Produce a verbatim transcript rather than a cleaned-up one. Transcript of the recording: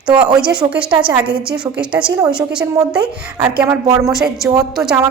তো ওই যে শোকেসটা আছে, আগের যে শোকেসটা ছিল ওই শোকেসের মধ্যেই আর কি আমার বরমশাই যত জামা।